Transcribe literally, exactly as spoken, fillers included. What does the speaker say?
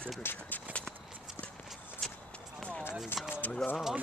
Here we go. Here we go. Oh,